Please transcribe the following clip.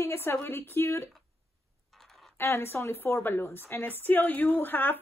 It's a really cute, and it's only 4 balloons, and still you have